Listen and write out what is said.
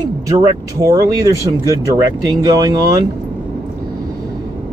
Directorially, there's some good directing going on.